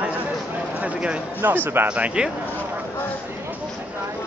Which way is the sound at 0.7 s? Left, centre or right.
Centre.